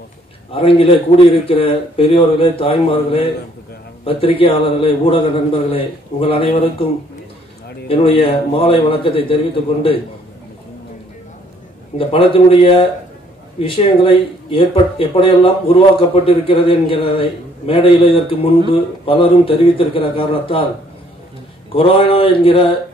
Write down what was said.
அரங்கிலே கூடியிருக்கிற பெரியோர்களே, தாய்மார்களே, பத்திரிகையாளர்களே, ஊடக நண்பர்களே, உங்கள் அனைவருக்கும் என்னுடைய மாலை வணக்கத்தை தெரிவித்துக் கொண்டு இந்த படத்தினுடைய விஷயங்களை எப்படியெல்லாம் உருவாக்கப்பட்டிருக்கிறது என்கிறதை மேடையில் இதற்கு முன்பு பலரும் தெரிவித்திருக்கிற காரணத்தால் கொரோனா என்கிற